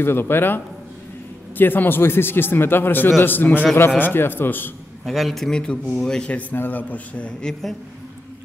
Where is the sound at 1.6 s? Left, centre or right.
Left.